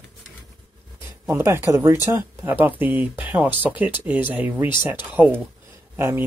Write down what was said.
On the back of the router, above the power socket, is a reset hole. You